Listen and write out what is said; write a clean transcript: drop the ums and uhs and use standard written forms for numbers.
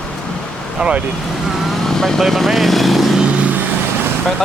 อร่อยดี ใบเตยมันไม่ ใบเต